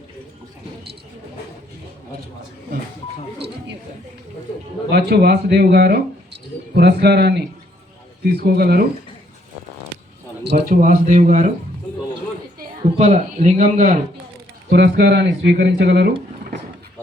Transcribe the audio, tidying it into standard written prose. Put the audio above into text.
బచ్చు వాసుదేవ్ గారు పురస్కారాన్ని తీసుకోగలరు. బచ్చు వాసుదేవ్ గారు, ఉప్పల లింగం గారు పురస్కారాన్ని స్వీకరించగలరు.